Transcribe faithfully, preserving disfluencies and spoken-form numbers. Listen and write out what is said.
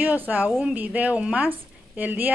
A un video más. El día